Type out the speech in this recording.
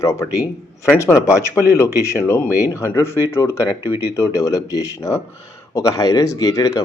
Property. Friends, మన బాచుపల్లి లొకేషన్లో main 100 feet road కనెక్టివిటీతో develop చేసిన ఒక high-rise gated.